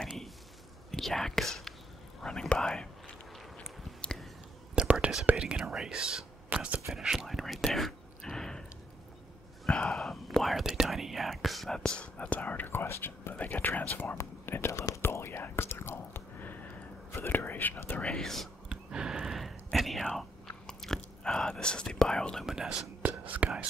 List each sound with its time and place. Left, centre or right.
0.9 s speech: centre
3.5 s a sound: centre
4.8 s whispering: centre
5.3 s speech: centre
6.9 s whispering: centre
9.7 s whispering: centre; by 13.3 s left
13.3 s speech: left
14.1 s whispering: left
18.0 s speech: centre
18.7 s whispering: centre
22.5 s speech: centre
23.0 s speech: right